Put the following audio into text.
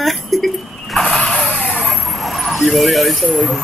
Đi vô đi rồi.